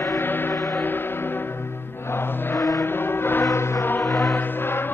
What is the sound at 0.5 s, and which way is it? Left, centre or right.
Music, left.